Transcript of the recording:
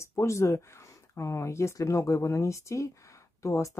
Использую. Если много его нанести, то